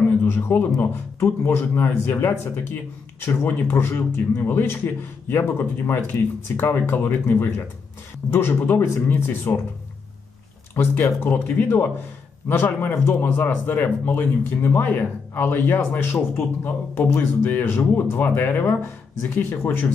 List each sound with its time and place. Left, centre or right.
0.2 s a man's voice: left
10.7 s speech: left